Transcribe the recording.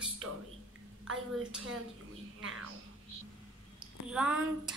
Story. I will tell you it now. Long